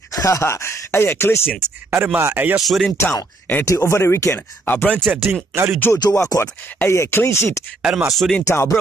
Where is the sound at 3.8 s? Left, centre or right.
Left.